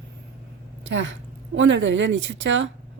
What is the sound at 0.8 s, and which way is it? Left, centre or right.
Speech, right.